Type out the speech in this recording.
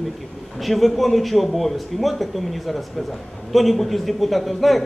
Чи виконуючий обов'язки? Можете хто мені зараз сказати? Хто-небудь із депутатів знає?